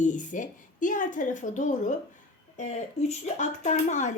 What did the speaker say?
Ise diğer tarafa doğru üçlü aktarma.